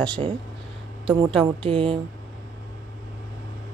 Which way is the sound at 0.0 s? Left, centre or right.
Centre.